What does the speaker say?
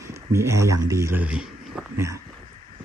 มีแอร์อย่างดีเลย เนี่ย